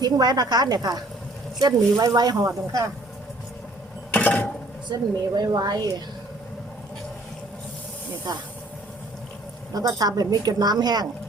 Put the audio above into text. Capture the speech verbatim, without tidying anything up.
ทิ้งไว้นะคะ เนี่ยค่ะ เส้นหมี่ไว้ๆห่อหนึ่งค่ะ เส้นหมี่ไว้ๆนี่ค่ะ แล้วก็ทำแบบนี้จนน้ำแห้ง